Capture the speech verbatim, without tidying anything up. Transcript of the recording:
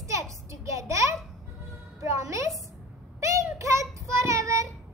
Steps together. Promise pink health forever.